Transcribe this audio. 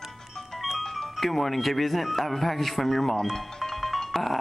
Good morning, JB, isn't it? I have a package from your mom.